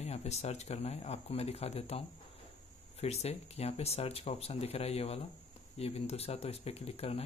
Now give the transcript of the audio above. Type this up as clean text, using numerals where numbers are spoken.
यहाँ पे सर्च करना है। आपको मैं दिखा देता हूँ फिर से कि यहाँ पे सर्च का ऑप्शन दिख रहा है, ये वाला, ये बिंदु सा, तो इस पर क्लिक करना है।